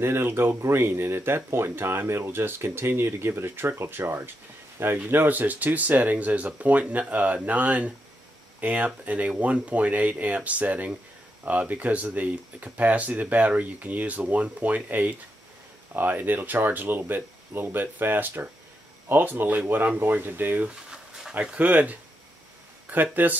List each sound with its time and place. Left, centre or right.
0.0 s speech: right
4.9 s speech: right
20.6 s a sound: centre
21.4 s speech: right